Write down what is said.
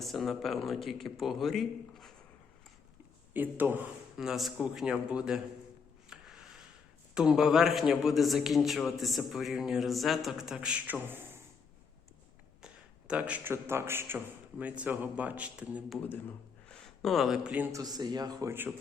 Напевно, тільки по горі. І то у нас кухня буде. Тумба верхня буде закінчуватися по рівні розеток, так що ми цього бачити не будемо. Ну, але плінтуси я хочу.